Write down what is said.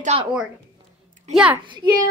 .org. Yeah.